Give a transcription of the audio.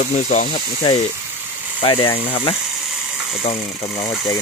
รถมือสองครับไม่ใช่ ป้ายแดงนะครับนะ ก็ต้องทำความเข้าใจ